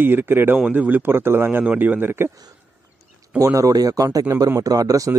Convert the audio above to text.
இருக்கிற இடம் வந்து விழுப்புரத்தில் தாங்க அந்த வண்டி வந்திருக்கு. ஓனருடைய கான்டாக்ட் நம்பர் மற்றும் அட்ரஸ் வந்து